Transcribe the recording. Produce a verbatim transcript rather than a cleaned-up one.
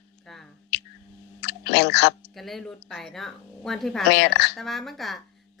ค่ะ แม่นครับ ก็เลยหลุดไปเนาะวันที่ผ่าน แม่น มาแต่ว่ามันก็